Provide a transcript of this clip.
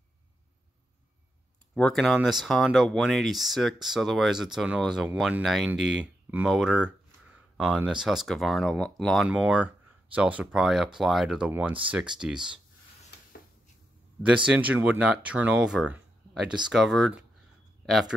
Working on this Honda 186, otherwise it's known as a 190 motor on this Husqvarna lawnmower. It's also probably applied to the 160s. This engine would not turn over. I discovered after